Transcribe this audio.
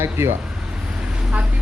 Activa.